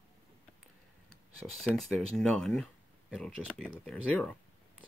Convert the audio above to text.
So since there's none, it'll just be that they're 0.